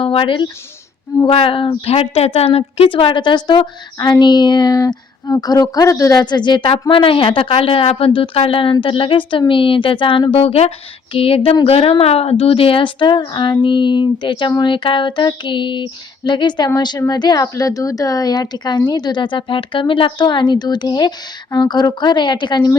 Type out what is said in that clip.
वाढेल, फॅट त्याचा नक्कीच वाढत असतो. आणि खरोखर दुधाचं जे तापमान आहे, आता आपण दूध काढल्यानंतर लगेच तुम्ही त्याचा अनुभव घ्या की एकदम गरम दूध हे असतं आणि त्याच्यामुळे काय होतं की लगेच त्या मशीनमध्ये आपलं दूध या ठिकाणी दुधाचा फॅट कमी लागतो आणि दूध हे खरोखर या ठिकाणी.